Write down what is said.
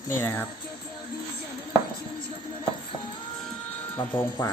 นี่นะครับ ลำโพงขวา